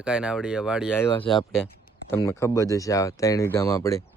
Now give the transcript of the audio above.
કાંઈ આવડી વાડી આવ્યા છે આપણે, તમને ખબર જ હશે આ 3 વીઘામાં આપણે.